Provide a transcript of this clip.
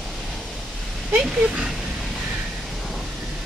Thank you.